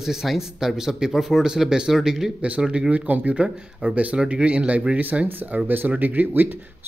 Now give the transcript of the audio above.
Science। তাৰপিছত paper ফ'ৰত আছিলে bachelor degree with computer আৰু bachelor degree in library science আৰু bachelor degree with.